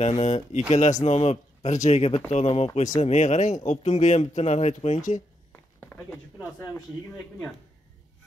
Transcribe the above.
Ya'ni ikkalasini olib bir joyga bitta odam olib qo'ysa, menga qarang, оптом ga ham bitta narx aytib qo'yingchi. Aka, jupini olsa ham o'sha 22 million.